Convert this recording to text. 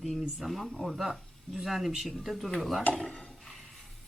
Zaman orada düzenli bir şekilde duruyorlar.